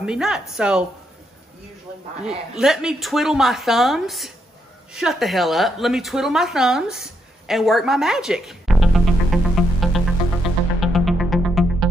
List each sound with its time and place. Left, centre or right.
0.0 s speech: centre
2.2 s speech: centre
10.4 s music: centre